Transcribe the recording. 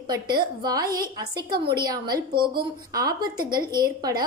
ஏற்பட்டு வாயை அசைக்க முடியாமல் போகும் ஆபத்துகள் ஏற்பட.